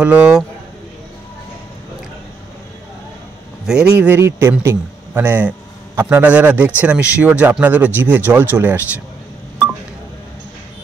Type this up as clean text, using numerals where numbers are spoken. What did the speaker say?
হলো very very tempting, মানে আপনারা যারা দেখছেন আমি শিওর যে আপনাদেরও জিভে জল চলে আসছে।